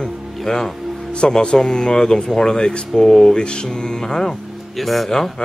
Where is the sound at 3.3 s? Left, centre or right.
Left.